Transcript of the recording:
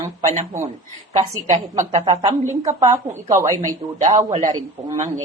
Panahon. Kasi kahit magtatatambling ka pa, kung ikaw ay may duda, wala rin pong mangyayari.